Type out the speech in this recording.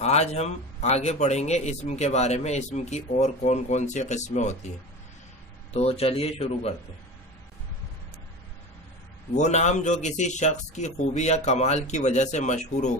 आज हम आगे पढ़ेंगे इस्म के बारे में, इस्म की और कौन कौन सी किस्में होती हैं। तो चलिए शुरू करते हैं। वो नाम जो किसी शख्स की खूबी या कमाल की वजह से मशहूर हो।